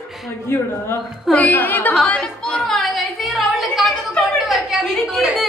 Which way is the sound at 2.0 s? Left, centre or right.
Centre.